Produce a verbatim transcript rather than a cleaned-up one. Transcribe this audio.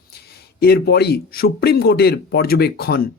এরপরই সুপ্রিম কোর্টের পর্যবেক্ষণ।